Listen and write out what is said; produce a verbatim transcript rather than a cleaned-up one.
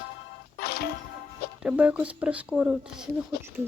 Треба якось прискорюватися, я не хочу тут.